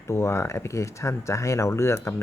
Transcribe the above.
ตัวแอปพลิเคชันจะให้เราเลือกตำแหน่ง